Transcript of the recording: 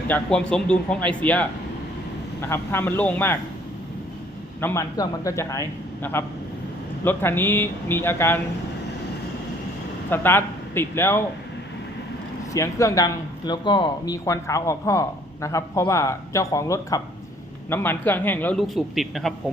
จากความสมดุลของไอเสีย นะครับ ถ้ามันโล่งมาก น้ำมันเครื่องมันก็จะหายนะครับ รถคันนี้มีอาการ สตาร์ทติดแล้ว เสียงเครื่องดังแล้วก็มีควันขาวออกท่อนะครับ เพราะว่าเจ้าของรถขับ น้ำมันเครื่องแห้งแล้วลูกสูบติดนะครับผม